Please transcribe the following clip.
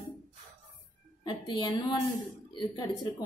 அடுத்து N1 கிடச்சிருக்கு.